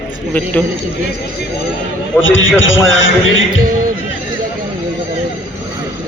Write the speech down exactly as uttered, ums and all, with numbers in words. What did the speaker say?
বিট্টু। অতিরিক্ত সময় এক মিনিট।